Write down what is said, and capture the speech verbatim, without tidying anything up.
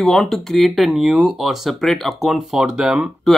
We want to create a new or separate account for them to